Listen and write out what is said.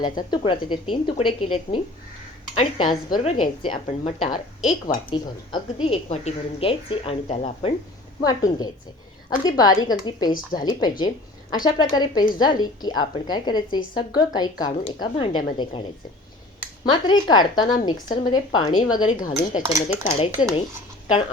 आल्याचा तुकडा, तिथे 3 तुकडे केलेत मी. आणि त्याचबरोबर घ्यायचे आपण मटार एक वाटी भरून, अगदी एक वाटी भरून घ्यायचे आणि त्याला आपण वाटून घ्यायचे. अगदी बारीक अगदी पेस्ट झाली पाहिजे. अशा प्रकारे पेस्ट झाली की आपण काय करायचे, सगळं काही काढून एका भांड्यामध्ये काढायचे. मात्र हे काढताना मिक्सरमध्ये पाणी वगैरे घालून त्याच्यामध्ये काढायचं नाही, कारण